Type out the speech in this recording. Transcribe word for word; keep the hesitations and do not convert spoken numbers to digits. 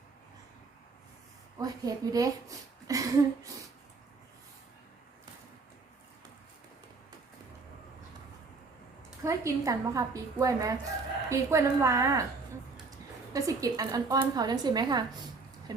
โอ้ยเผ็ดอยู่เด้ เคยกินกันบ่คะปีกล้วยไหมปีกล้วยน้ำว้า ก็สิกินอันอ่อนๆเขาจังสิไหมคะ